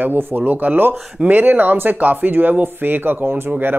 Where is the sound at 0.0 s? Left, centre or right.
Right.